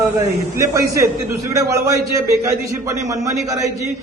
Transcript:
इथले पैसे आहेत ते दुसरीकडे वळवायचे, बेकायदेशीरपणे मनमानी करायची.